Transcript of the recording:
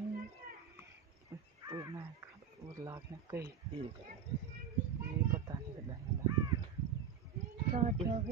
वो ना, वो लाग ने कई। ये पता नहीं कदा।